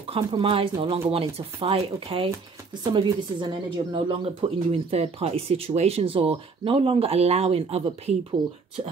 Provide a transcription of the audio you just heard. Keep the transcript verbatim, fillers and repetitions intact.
Compromise, no longer wanting to fight, okay? For some of you, this is an energy of no longer putting you in third-party situations or no longer allowing other people to